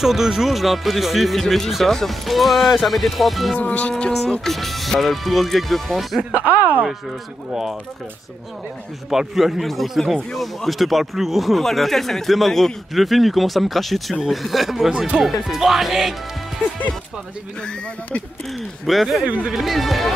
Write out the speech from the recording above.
Sur 2 jours, je vais un peu les suivre, filmer tout ça. Ouais, ça met des 3 points. Les origines qui ressortent. Ah, le plus gros gag de France. Ah ouais, ouah, frère, c'est bon. Je parle plus à lui, gros, c'est bon. Je te parle plus, gros. T'es ma gros. Je le filme, il commence à me cracher dessus, gros. Vas-y. Bref.